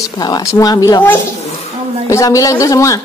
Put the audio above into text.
Bawa semua ambil. Wis ambil itu semua.